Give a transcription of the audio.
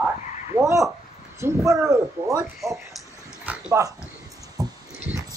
Wow, super. Bas.